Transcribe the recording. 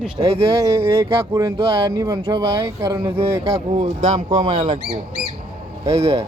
এই যে এই কাকুরেন তো নিবেন সবাই, কারণ এই যে কাকু দাম কমায় লাগবো। এই যে।